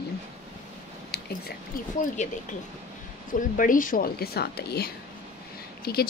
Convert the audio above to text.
Exactly full, ये देख लो, full बड़ी शॉल के साथ है ये, ठीक है।